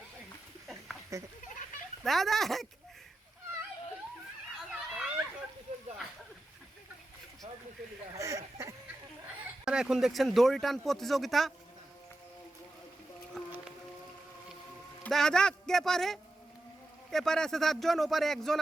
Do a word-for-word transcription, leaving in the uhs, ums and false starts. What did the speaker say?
দেখা যাক। এখন দেখছেন দড়ি টান প্রতিযোগিতা, দেখা যাক কে পারে। এপারে আছে চারজন, ওপারে একজন।